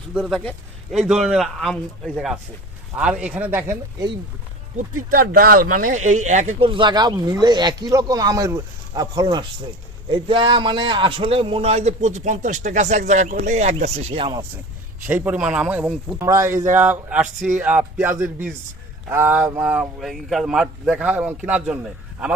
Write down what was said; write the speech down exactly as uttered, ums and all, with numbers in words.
ধরে থাকে, এই ধরনের আম এই জায়গা আছে। আর এখানে দেখেন এই প্রত্যেকটা ডাল মানে এই এক একর জায়গা মিলে একই রকম আমের আহ, ফলন আসছে। এটা মানে আসলে মনে হয় যে পঁচিশ পঞ্চাশটা গাছ এক জায়গা করলে এক গাছে সেই আম আছে, সেই পরিমাণ আম। এবং আমরা এই জায়গা আসছি আহ, পেঁয়াজের বীজ আহ, এই মাঠ দেখা এবং কেনার জন্যে। আমার।